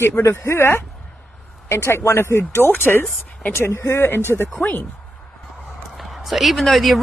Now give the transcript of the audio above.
Get rid of her and take one of her daughters and turn her into the queen. So even though the